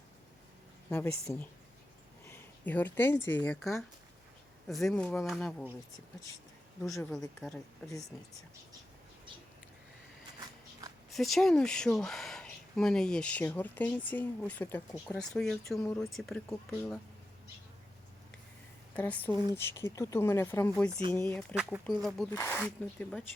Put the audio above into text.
навесні. І гортензія, яка зимувала на вулиці. Бачите, дуже велика різниця. Звичайно, що в мене є ще гортензії. Ось отаку красу я в цьому році прикупила. Красунечки. Тут у мене фрамбозіні я прикупила, будуть квітнути, бачите?